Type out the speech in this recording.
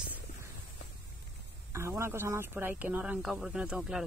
Alguna cosa más por ahí que no he arrancado porque no tengo claro.